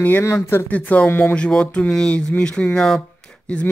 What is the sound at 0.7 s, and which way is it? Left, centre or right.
Speech, left.